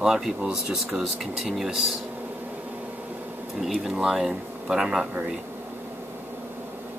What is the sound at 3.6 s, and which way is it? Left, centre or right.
Speech, centre.